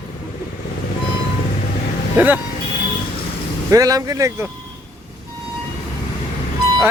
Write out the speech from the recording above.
વિરલ, આમ કેટલે તો.